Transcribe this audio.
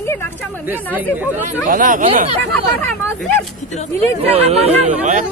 Акчамы мен азыр болбосо Кана, кана. Милицияга барам азыр. Милицияга барам.